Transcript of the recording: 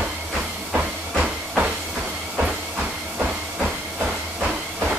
(no speech)